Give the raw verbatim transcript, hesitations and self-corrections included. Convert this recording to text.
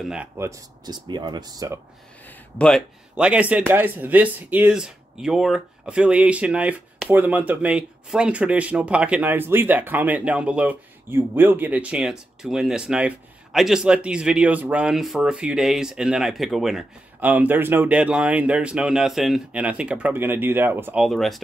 That. Let's just be honest. So, but like I said, guys, this is your affiliation knife for the month of May from Traditional Pocketknives. Leave that comment down below. You will get a chance to win this knife. I just let these videos run for a few days and then I pick a winner. Um, there's no deadline. There's no nothing. And I think I'm probably gonna do that with all the rest